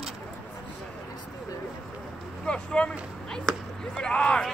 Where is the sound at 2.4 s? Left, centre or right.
Centre.